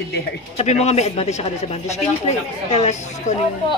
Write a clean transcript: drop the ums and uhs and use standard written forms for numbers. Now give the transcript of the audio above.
Sabi mo nga may advantage saka disadvantage. Can you tell us kung ano yung Opo.